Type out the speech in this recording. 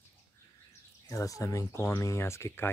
Elas também comem as que caem.